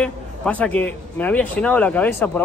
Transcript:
Pasa que me había llenado la cabeza por